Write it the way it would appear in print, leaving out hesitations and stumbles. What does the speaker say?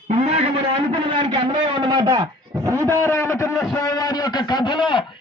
ఇందాక మనం అనుకున్న దానికి అన్వయం అన్నమాట. సీతారామచంద్ర స్వామి వారి యొక్క కథలో.